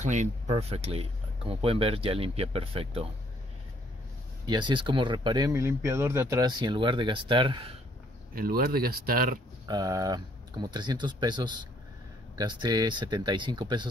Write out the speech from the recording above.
Cleaned perfectly. Como pueden ver, ya limpia perfecto. Y así es como reparé mi limpiador de atrás y en lugar de gastar como 300 pesos, gasté 75 pesos.